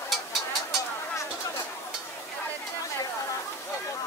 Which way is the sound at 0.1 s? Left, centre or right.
Centre.